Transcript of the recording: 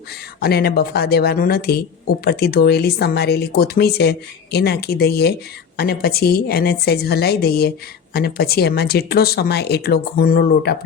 અને એને બફા દેવાનું નથી. ઉપરથી ધોળેલી સમારેલી કોથમીર છે એ નાખી દઈએ અને પછી એને સહેજ હલાવી દઈએ અને પછી એમાં જેટલો સમાય એટલો ઘઉંનો લોટ આપણે.